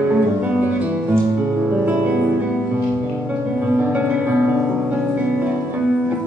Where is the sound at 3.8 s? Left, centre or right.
Centre.